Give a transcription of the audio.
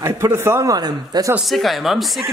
I put a thong on him. That's how sick I am. I'm sick.